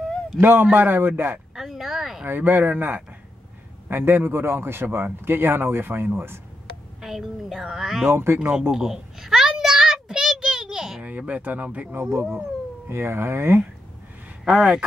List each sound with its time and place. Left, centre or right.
0.4 s speech: right
1.5 s a sound: centre
2.2 s speech: right
7.0 s speech: centre
8.1 s speech: right
8.7 s a sound: centre
11.0 s speech: right
12.8 s speech: right
14.4 s speech: centre